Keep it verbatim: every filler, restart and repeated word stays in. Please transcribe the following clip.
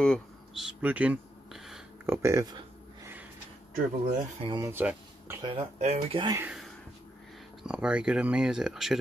Oh, splodging. Got a bit of dribble there. Hang on one sec. Clear that. There we go. It's not very good of me, is it? I should